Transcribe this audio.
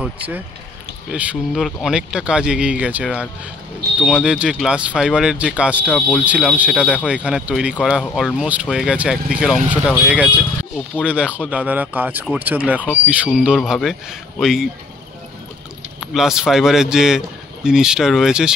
হচ্ছে বেশ সুন্দর, অনেকটা কাজ এগিয়ে গেছে। আর তোমাদের যে গ্লাস ফাইবারের যে কাজটা বলছিলাম সেটা দেখো এখানে তৈরি করা অলমোস্ট হয়ে গেছে, একদিকের অংশটা হয়ে গেছে। ওপরে দেখো দাদারা কাজ করছেন, দেখো কি সুন্দরভাবে ওই গ্লাস ফাইবারের যে জিনিসটা রয়েছে।